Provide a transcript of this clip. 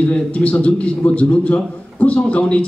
तिमीसँग जुन किसिमको जुनुन छ, कोसँग गाउने।